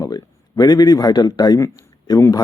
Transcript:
হবে। Very very vital time এবং।